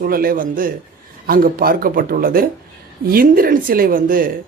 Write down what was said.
சூழலே வந்து அங்கு பார்க்கப்பட்டுள்ளது. இந்திரன் சிலை வந்து